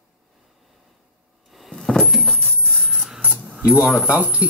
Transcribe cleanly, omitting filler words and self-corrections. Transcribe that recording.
You are about to